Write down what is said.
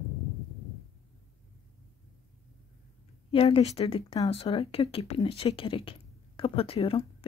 Yerleştirdikten sonra kök ipini çekerek kapatıyorum.